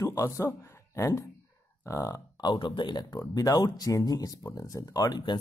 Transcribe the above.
2 also and out of the electrode without changing its potential, or you can